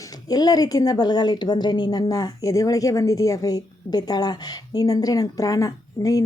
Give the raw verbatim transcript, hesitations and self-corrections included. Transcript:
ಎಲ್ಲ ರೀತಿಯಿಂದ ಬಲಗಾಲಿಟ್ಟು ಬಂದರೆ ನೀ ನನ್ನ ಎದೆ ಒಳಗೆ ಬಂದಿದೀಯ ಬೇ ಬೇತಾಳ, ನೀನಂದರೆ ನಂಗೆ ಪ್ರಾಣ, ನೀನು.